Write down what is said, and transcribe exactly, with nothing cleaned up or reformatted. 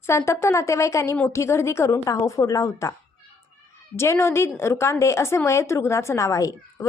संतप्त नातेवाईकांनी मोठी गर्दी करून टाहो फोडला होता. जैनोद्दीन रुकांदे असे मयत रुग्णाचं नाव आहे.